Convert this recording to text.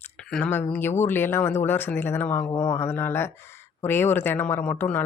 நம்ம இங்கே ஊர்லேயெல்லாம் வந்து உழவர் சந்தையில் தானே வாங்குவோம். அதனால் ஒரே ஒரு தென்னை மரம் மட்டும்.